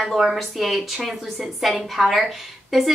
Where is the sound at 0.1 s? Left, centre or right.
Centre.